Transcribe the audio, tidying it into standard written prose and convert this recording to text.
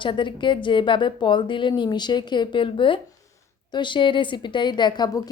বাচ্চাদেরকে যেভাবে ফল দিলে নিমিষেই খেয়ে ফেলবে, তো সেই রেসিপিটাই দেখাবো।